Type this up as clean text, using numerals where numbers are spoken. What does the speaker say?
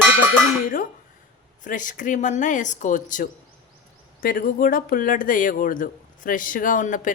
బదులు మీరు fresh cream అన్నా వేసుకోవచ్చు. పెరుగు కూడా పుల్లటిది వేయకూడదు, ఫ్రెష్గా ఉన్న పెరుగు.